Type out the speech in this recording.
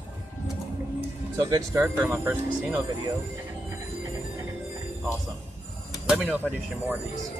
So good start for my first casino video. Awesome. Let me know if I do some more of these.